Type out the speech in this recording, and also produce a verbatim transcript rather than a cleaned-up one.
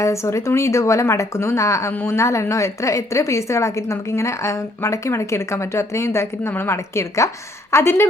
Sorry തുണി ഇതുപോലെ മടക്കുന്നു. മൂന്നാലെണ്ണോ എത്ര എത്ര പീസുകളാക്കിയിട്ട് നമുക്കിങ്ങനെ മടക്കി മടക്കി എടുക്കാൻ പറ്റും, അത്രയും ഇതാക്കിയിട്ട് നമ്മൾ മടക്കിയെടുക്കുക. അതിന്റെ.